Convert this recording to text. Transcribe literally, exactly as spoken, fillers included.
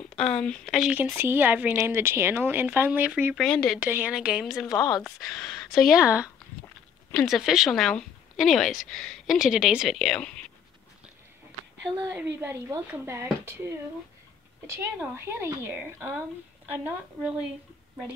Um, as you can see, I've renamed the channel and finally I've rebranded to Hannah Games and Vlogs. So yeah, it's official now. Anyways, into today's video. Hello everybody, welcome back to the channel. Hannah here. Um, I'm not really ready.